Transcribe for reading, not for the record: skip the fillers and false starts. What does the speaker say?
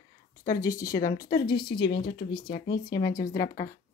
47, 49 oczywiście, jak nic nie będzie w zdrapkach.